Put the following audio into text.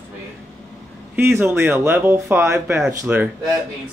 He's only a level 5 bachelor. That means.